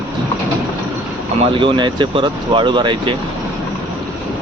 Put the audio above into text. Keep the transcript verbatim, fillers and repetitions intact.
आम्हाला घेऊन यायचे परत, वाळू भरायचे.